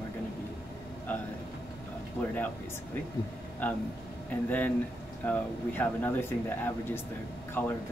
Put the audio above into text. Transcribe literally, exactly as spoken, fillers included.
Are going to be uh, uh, blurred out, basically. Mm. Um, and then uh, we have another thing that averages the color of